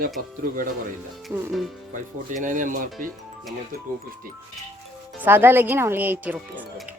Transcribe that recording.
10 രൂപയുടെ കുറയില്ല. 549 MRP, നമുക്ക് 250. സാധാ legging only 80 rupees.